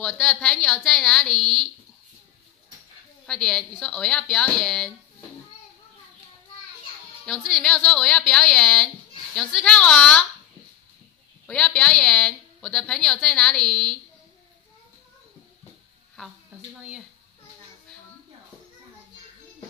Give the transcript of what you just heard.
我的朋友在哪里？快点，你说我要表演。永志，你没有说我要表演。永志看我，我要表演。我的朋友在哪里？好，老师放音乐。